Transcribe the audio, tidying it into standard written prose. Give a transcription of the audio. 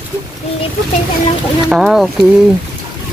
Hindi po, pinsan lang po naman. Ah, okay.